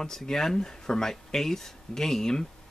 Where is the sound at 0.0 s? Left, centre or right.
Centre.